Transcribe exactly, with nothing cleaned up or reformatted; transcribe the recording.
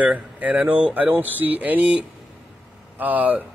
And I know I don't see any uh,